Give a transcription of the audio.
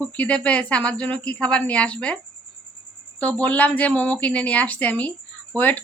খুব খিদে পেয়েছে, আমার জন্য কি খাবার নিয়ে আসবে? তো বললাম যে মোমো কিনে নিয়ে আসছি আমি। ওয়েট।